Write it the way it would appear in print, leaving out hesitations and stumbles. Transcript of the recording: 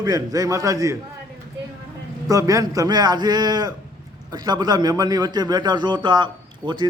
બેન, જય માતાજી. તો બેન, તમે આજે આટલા બધા મહેમાનની વચ્ચે બેઠા છો, તો આ ઓછી.